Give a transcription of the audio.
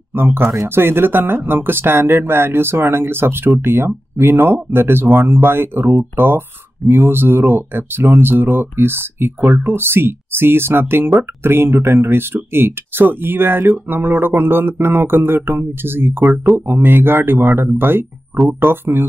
നമുക്കറിയാം. സോ ഇതിൽ തന്നെ നമുക്ക് സ്റ്റാൻഡേർഡ് വാല്യൂസ് വേണമെങ്കിൽ സബ്സ്റ്റിറ്റ്യൂട്ട് ചെയ്യാം. We know that is 1 by root of mu 0 epsilon 0 is equal to C. C is nothing but 3 into 10 raised to 8. So ഈ value നമ്മളിവിടെ കൊണ്ടുവന്നിട്ടുണ്ടെങ്കിൽ നമുക്ക് എന്ത് കിട്ടും? Which is equal to omega divided by root of mu.